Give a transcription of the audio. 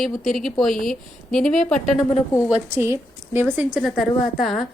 తిరిగిపోయి నినివే పట్టణమునకు వచ్చి నివసించిన తరువాత.